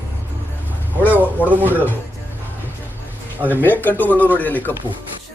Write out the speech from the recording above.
ಅವಳೇ ಒಡೆದು ಮೂಡಿರೋದು. ಅದ್ರ ಮೇಕ್ ಕಂಟು ಬಂದು ನೋಡಿ ಅಲ್ಲಿ ಕಪ್ಪು.